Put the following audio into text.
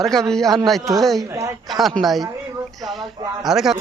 আরে খাবি? আর নাই তো, এই আর নাই। আরে।